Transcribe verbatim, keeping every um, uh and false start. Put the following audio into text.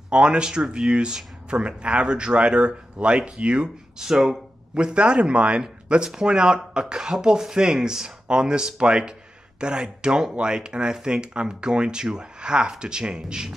Honest reviews from an average rider like you. So with that in mind, let's point out a couple things on this bike that I don't like and I think I'm going to have to change.